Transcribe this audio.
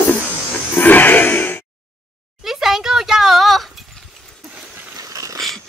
Li Xeeb, koj ua cas os?